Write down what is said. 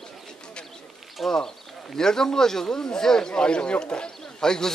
Aa, nereden bulacağız oğlum bize? Ayrım yok da. Hayır.